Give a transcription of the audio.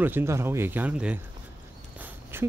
무너진다라고 얘기하는데.